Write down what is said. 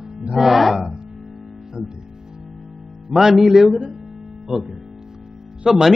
ధ అంతే. మా నీ లేవు కదా. Okay, so money.